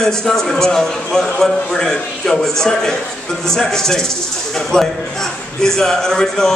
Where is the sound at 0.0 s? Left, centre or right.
Centre.